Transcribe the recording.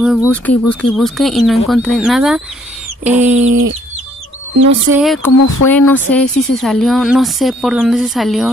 Busqué y busqué y busqué y no encontré nada. No sé cómo fue, no sé si se salió, no sé por dónde se salió.